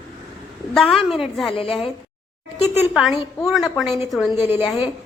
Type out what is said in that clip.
10 minute झालेले आहेत. मटकीतील पाणी पूर्णपणे निथळून गेलेले आहे.